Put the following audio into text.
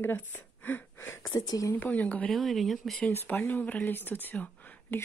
Играться. Кстати, я не помню, говорила или нет, мы сегодня в спальню убрались, тут все.